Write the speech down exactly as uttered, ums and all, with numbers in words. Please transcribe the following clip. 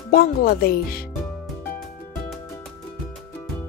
Bangladesh.